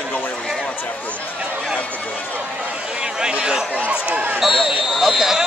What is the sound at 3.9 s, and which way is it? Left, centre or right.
Speech, right.